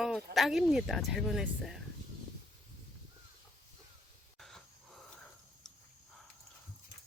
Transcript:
딱입니다. 잘 보냈어요.